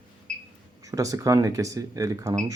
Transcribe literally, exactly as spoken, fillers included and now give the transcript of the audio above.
Şurası kan lekesi, eli kanamış.